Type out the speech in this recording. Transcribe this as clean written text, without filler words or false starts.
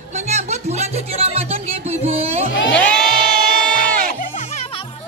Menyambut bulan suci Ramadan nggih, Ibu-ibu.